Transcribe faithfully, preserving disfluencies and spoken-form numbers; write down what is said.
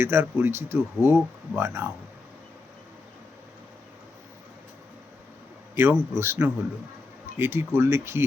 তার পরিচিত হোক বা না হোক। এবং প্রশ্ন হলো, এটি করলে কি?